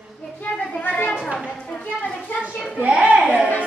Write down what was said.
Jak ja będę kwiat, jak ja będę kwiatkiem. Jest!